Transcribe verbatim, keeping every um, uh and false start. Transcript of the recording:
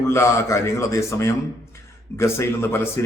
ഉള്ള കാര്യങ്ങൾ. അതേസമയം ഗസയിൽ നിന്ന് പലസ്തീൻ.